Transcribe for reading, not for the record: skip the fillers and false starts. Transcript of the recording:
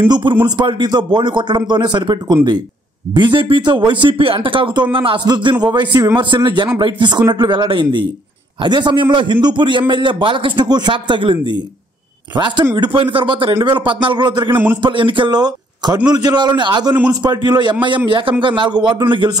హిందూపూర్ మున్సిపాలిటీతో బోని కొట్టడంతోనే సరిపెట్టుకుంది. బీజేపీతో వైసీపీ అంటకాగుతోందన్న అసదుద్దీన్ ఓవైసీ విమర్శల్ని జనం లైట్ తీసుకున్నట్లు వెల్లడైంది. అదే సమయంలో హిందూపూర్ ఎమ్మెల్యే బాలకృష్ణకు షాక్ తగిలింది. రాష్ట్రం విడిపోయిన తర్వాత 2014లో జరిగిన మున్సిపల్ ఎన్నికల్లో కర్నూలు జిల్లాలోని ఆదోని మున్సిపాలిటీలో ఎంఐఎం ఏకంగా 4 వార్డులను గెలుచుకుంది.